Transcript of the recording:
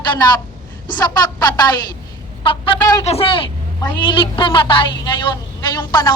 Ganap sa pagpatay. Pagpatay kasi mahilig pumatay ngayon, ngayong panahon.